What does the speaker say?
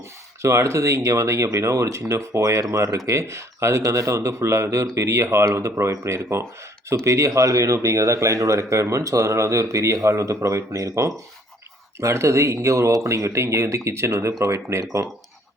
So அடுத்தது இங்கே வந்தீங்க அப்படின்னா ஒரு சின்ன ஃபோயர் மாதிரி இருக்குது. அதுக்கு வந்துட்டு வந்து ஃபுல்லாக வந்து ஒரு பெரிய ஹால் வந்து ப்ரொவைட் பண்ணியிருக்கோம். ஸோ பெரிய ஹால் வேணும் அப்படிங்கிறதா கிளைண்ட்டோட ரெக்குயர்மெண்ட். ஸோ அதனால் வந்து ஒரு பெரிய ஹால் வந்து ப்ரொவைட் பண்ணியிருக்கோம். அடுத்தது இங்கே ஒரு ஓப்பனிங் விட்டு இங்கே வந்து கிச்சன் வந்து ப்ரொவைட் பண்ணியிருக்கோம்.